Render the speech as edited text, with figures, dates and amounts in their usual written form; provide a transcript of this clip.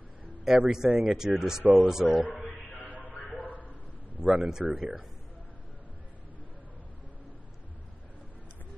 Everything at your disposal running through here.